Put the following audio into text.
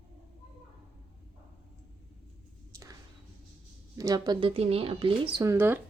या पद्धतीने आपली सुंदर.